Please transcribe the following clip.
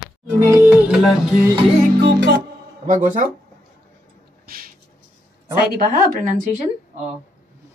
এবাৰ গৈ চাওক। চাই দিবা হা প্ৰনাউন্সিয়েশ্যন। অ।